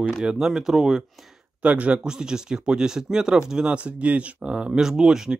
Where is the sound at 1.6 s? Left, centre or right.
Right.